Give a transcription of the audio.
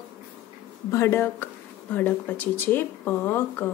ભડક. ભડક પછી છે પ ક.